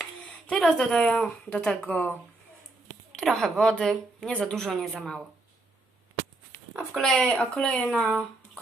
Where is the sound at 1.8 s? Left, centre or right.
Left.